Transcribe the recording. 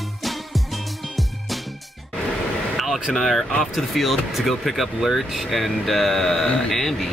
Alex and I are off to the field to go pick up Lurch and Andy.